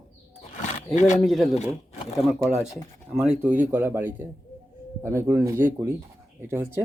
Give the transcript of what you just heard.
এইবার আমি যেটা দেবো, এটা আমার করা আছে, আমার এই তৈরি করা বাড়িতে, আমি এগুলো নিজেই করি। এটা হচ্ছে।